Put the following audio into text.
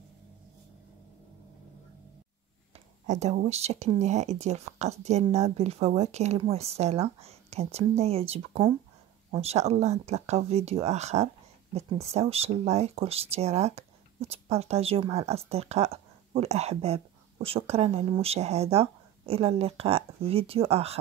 هذا هو الشكل النهائي ديال الفقاص ديالنا بالفواكه المعسله. كنتمنى يعجبكم، وان شاء الله نتلاقاو في فيديو آخر. ما تنساوش اللايك والاشتراك وتبارطاجيو مع الأصدقاء والاحباب، وشكرا على المشاهدة، وإلى اللقاء في فيديو آخر.